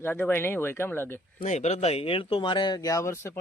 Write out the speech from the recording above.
જાદવભાઈ, નહીં હોય, કેમ લાગે? નહીં ભરતભાઈ, ઈળ તો મારે ગયા વર્ષે પણ.